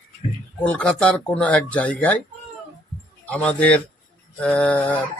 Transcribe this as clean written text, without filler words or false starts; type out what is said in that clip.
কলকাতার কোনো এক জায়গায় আমাদের।